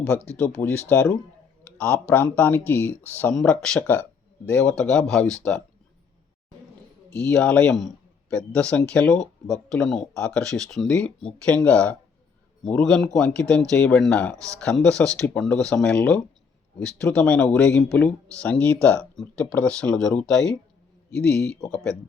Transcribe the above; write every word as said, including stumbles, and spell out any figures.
భక్తితో పూజిస్తారు. ఆ ప్రాంతానికి సంరక్షక దేవతగా భావిస్తారు. ఈ ఆలయం పెద్ద సంఖ్యలో భక్తులను ఆకర్షిస్తుంది. ముఖ్యంగా మురుగన్కు అంకితం చేయబడిన స్కంద షష్ఠి పండుగ సమయంలో విస్తృతమైన ఊరేగింపులు, సంగీత నృత్య ప్రదర్శనలు జరుగుతాయి. ఇది ఒక పెద్ద.